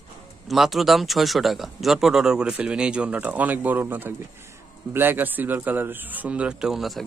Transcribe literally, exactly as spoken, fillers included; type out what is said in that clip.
মাত্র দাম ছয়শো টাকা। ঝটপট অর্ডার করে ফেলবেন। এই যে ওড়নাটা অনেক বড় ওড়না থাকবে, ব্ল্যাক আর সিলভার কালারের সুন্দর একটা ওড়না থাকবে।